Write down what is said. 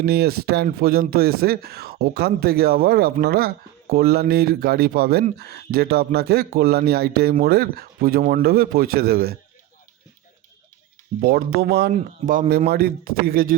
Stand পর্যন্ত এসে ওখান থেকে আবার আপনারা কল্যাণীর গাড়ি পাবেন, যেটা আপনাকে কল্যাণী আইটিআই মোড়ের পুজো মণ্ডপে পৌঁছে দেবে। বর্ধমান বা মেমারি থেকে।